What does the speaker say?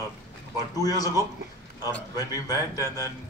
About 2 years ago when we met, and then.